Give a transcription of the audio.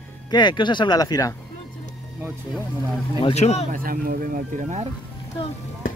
Què us ha semblat la fira? Molt xulo. Molt xulo. Passant molt bé amb el Tiramar.